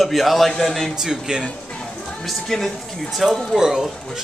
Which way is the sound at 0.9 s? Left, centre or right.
Centre.